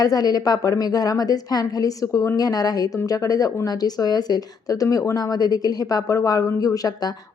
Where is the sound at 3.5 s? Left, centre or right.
Left.